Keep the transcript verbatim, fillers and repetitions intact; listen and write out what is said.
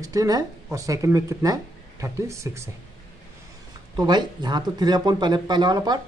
Sixteen है और second में कितना है, थर्टी सिक्स है। तो भाई यहाँ तो थ्री अपॉन पहले पहला वाला पार्ट।